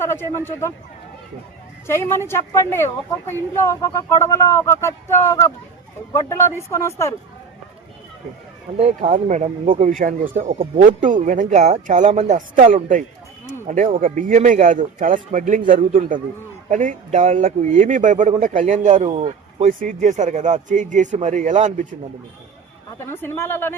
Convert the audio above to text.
చేయమని చూద్దాం, చేయమని చెప్పండి. ఒక్కొక్క ఇంట్లో ఒక్కొక్క కొడవలో, ఒక కత్తో, ఒక గొడ్డలో తీసుకొని వస్తారు. అంటే కాదు మేడం, ఇంకొక విషయానికి వస్తే ఒక బోటు వెనక చాలా మంది హస్తాలు ఉంటాయి. అంటే ఒక బియ్యమే కాదు, చాలా స్మగ్లింగ్ జరుగుతుంటది. కానీ వాళ్ళకు ఏమీ భయపడకుండా కళ్యాణ్ గారు పోయి సీజ్ చేశారు కదా, చేజ్ చేసి మరి ఎలా అనిపించిందండి మీకు? అతను సినిమాలలోనే.